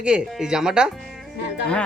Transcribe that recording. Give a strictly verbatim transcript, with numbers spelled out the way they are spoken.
এই জামাটা? হ্যাঁ।